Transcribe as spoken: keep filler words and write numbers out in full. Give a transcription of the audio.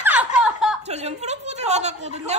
저 지금 프로포즈 받았거든요?